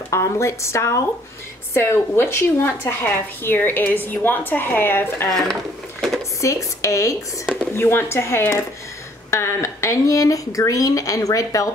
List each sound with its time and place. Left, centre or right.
0.1 s a woman's voice: left
5.3 s a sound: centre
6.4 s a woman's voice: left
7.4 s a woman's voice: left